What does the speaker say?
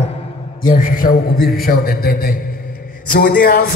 Yɛhwehwɛ wo, obi hwehwɛ wo dɛndɛndɛn. Sɛ ɔni ha nso.